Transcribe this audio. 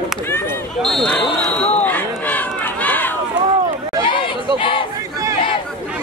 Let's go, ball.